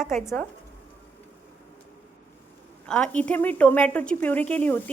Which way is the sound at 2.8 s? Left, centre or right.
Centre.